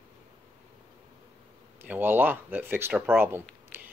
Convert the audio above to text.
And voila, that fixed our problem.